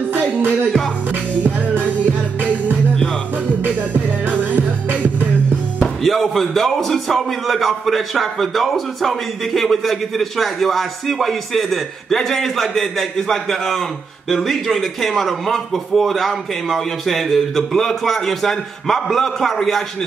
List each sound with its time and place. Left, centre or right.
0.1 s music: right
6.0 s a man's voice: centre